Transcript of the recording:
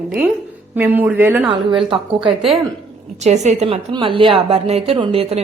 మేము 3000 4000 తక్కువకైతే చేసి అయితే మాత్రం మళ్ళీ ఆ బర్రె అయితే 2 ఈతలు.